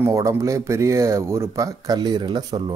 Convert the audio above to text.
நம்ம உடம்புலே பெரிய உறுப்பாக கல்லீரலை சொல்லுவோம்.